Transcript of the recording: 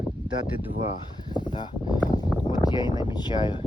Дати два. Да. От я і намічаю.